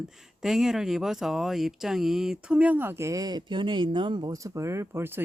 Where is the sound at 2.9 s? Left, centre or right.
Right.